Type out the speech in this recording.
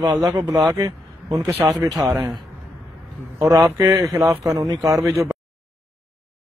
वालदा को बुला के उनके साथ बिठा रहे हैं और आपके खिलाफ कानूनी कार्रवाई जो।